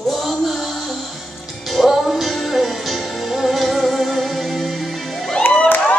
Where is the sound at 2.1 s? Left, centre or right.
Centre.